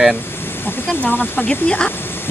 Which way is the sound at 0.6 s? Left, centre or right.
Left.